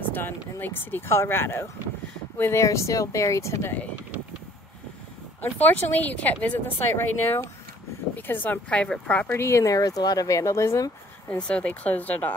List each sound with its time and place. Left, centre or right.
0.1 s speech: left
2.6 s speech: left
5.4 s speech: left
9.3 s speech: left
11.2 s speech: centre